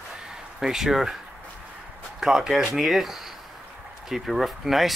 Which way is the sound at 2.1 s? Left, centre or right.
Centre.